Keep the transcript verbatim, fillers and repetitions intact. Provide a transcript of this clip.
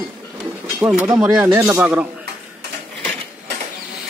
இப்போ முத முறையாக நேரில் பார்க்குறோம்.